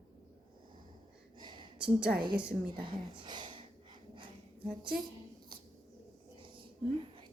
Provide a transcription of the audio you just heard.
진짜 알겠습니다 해야지. 알았지? 응?